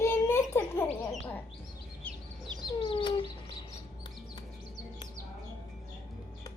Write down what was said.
Ne tepeliyorlar?